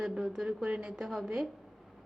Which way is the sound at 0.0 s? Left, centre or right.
Centre.